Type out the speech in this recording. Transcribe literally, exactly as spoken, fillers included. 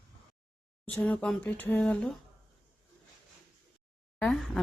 গোছানো কমপ্লিট হয়ে গেল।